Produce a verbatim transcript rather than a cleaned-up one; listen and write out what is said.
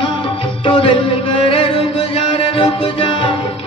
तो दिल करे रुक जा रे रुक जा।